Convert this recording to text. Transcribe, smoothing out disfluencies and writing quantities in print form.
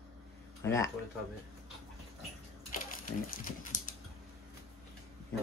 ほら。これ食べ。